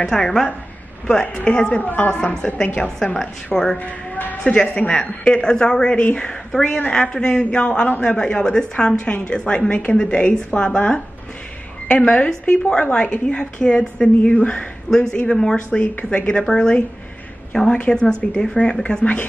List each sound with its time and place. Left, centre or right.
0.1 s speech: centre
1.3 s a woman's voice: centre
1.8 s a woman's voice: left
2.0 s speech: centre
3.7 s a man's voice: left
4.4 s a woman's voice: centre
15.8 s a woman's voice: left
16.4 s speech: centre